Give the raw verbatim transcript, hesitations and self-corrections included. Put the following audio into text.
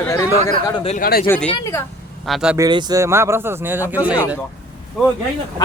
Reel वगैरे काढून reel काढायची होती. आता भेळीचं महाप्रसादच नियोजन केलेलं आहे इथं. हो.